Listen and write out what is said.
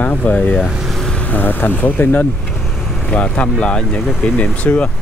Về thành phố Tây Ninh và thăm lại những cái kỷ niệm xưa.